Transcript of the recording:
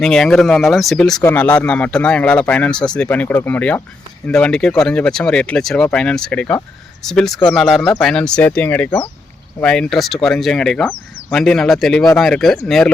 நீங்கள் எங்கேருந்து வந்தாலும் சிபில் ஸ்கோர் நல்லா இருந்தால் மட்டும்தான் எங்களால் ஃபைனான்ஸ் வசதி பண்ணி கொடுக்க முடியும். இந்த வண்டிக்கு குறைஞ்சபட்சம் ஒரு 8 லட்ச ரூபா ஃபைனான்ஸ் கிடைக்கும். சிபில் ஸ்கோர் நல்லா இருந்தால் ஃபைனான்ஸ் சேர்த்தியும் கிடைக்கும், இன்ட்ரெஸ்ட் குறைஞ்சும் கிடைக்கும். வண்டி நல்லா தெளிவாக தான் இருக்குது. நேரில்.